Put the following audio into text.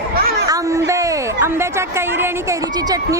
आंबे, आंब्याच्या कैरी आणि कैरीची चटणी.